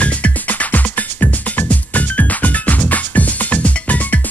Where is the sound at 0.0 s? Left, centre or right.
Left.